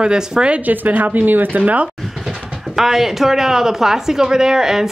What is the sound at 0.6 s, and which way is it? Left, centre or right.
A woman's voice, right.